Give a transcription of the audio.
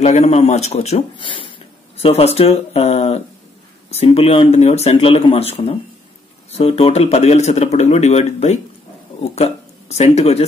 ఎలాగైనా మనం మార్చుకోవచ్చు. సో ఫస్ట్ సింపుల్గా ఉంటుంది కాబట్టి సెంట్లలోకి మార్చుకుందాం. సో టోటల్ 10,000 చదరపు అడుగులు డివైడెడ్ బై ఒక సెంట్కి వచ్చేసి.